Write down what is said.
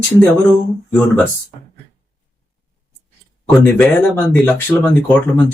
ఎవరు? యూనివర్స్. కొన్ని వేల మంది, లక్షల మంది, కోట్ల మంది.